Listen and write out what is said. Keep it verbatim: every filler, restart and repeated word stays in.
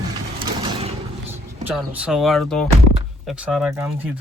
ચાલો, સવાર તો એક સારા કામથી.